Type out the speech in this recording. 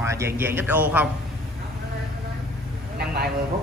Vàng vàng XO không? Năng bài 10 phút.